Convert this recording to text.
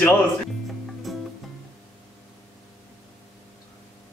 Raus.